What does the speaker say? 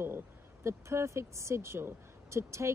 The perfect sigil to take.